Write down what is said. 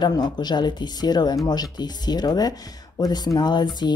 Naravno, ako želite i sirove, možete i sirove. Ovdje se nalazi